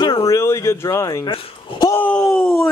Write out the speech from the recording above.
These are really good drawings. Holy!